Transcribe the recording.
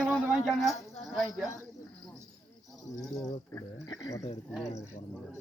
வந்து வாங்கிக்காங்க, வாங்கிக்க. வீடியோவாக கூட ஃபோட்டோ எடுக்கணும்னா அது போட முடியாது.